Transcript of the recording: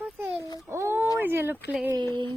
ওই যে এরোপ্লেন।